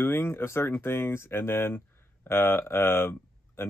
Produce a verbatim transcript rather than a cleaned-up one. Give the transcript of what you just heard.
Doing of certain things, and then uh, uh, an